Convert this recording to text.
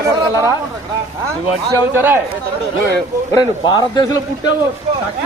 నువ్వు వచ్చావు సరే, నువ్వు భారతదేశంలో పుట్టావు.